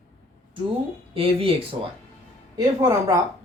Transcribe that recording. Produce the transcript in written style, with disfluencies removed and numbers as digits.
2 ab x y। এরপর আমরা